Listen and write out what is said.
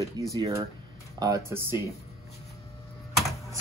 Easier to see.